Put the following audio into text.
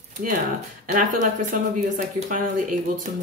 Yeah. And I feel like for some of you, it's like you're finally able to